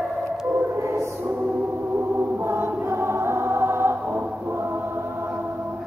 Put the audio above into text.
Kurre sumanga', o Puang.